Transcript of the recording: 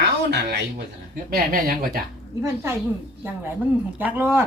วน่ะไหลว่าซั่นน่ะ แม่หยังก็จ้ะ อีพันไส้มึงจังไรมึงหูจักโลด